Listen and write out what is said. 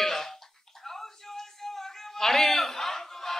आणि.